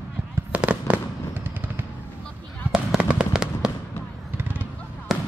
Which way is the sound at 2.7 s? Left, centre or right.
Centre.